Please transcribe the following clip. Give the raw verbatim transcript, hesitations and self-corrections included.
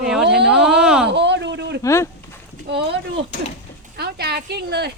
แอวแท้เนาะ โอ้โหดูดูดู ฮะ โอ้ดู เอาจากกิ้งเลย